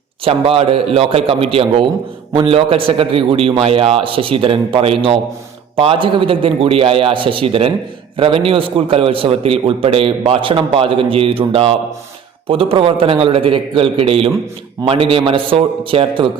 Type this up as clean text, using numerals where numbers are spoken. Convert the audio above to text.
Champad local committee അംഗവും മുൻ local secretary കൂടിയുമായ Sasidharan പറയുന്നു. പാചക വിദഗ്ധൻ കൂടിയായ ശശിധരൻ റവന്യൂ സ്കൂൾ കലോത്സവത്തിൽ ഉൾപ്പെടെ ഭക്ഷണം പാചകം ചെയ്തിട്ടുണ്ട്. പൊതുപ്രവർത്തനങ്ങളുടെ തിരക്കുകൾക്കിടയിലും മണ്ണിനെ മനസ്സോ ചേർത്ത് വെക്കുന്ന.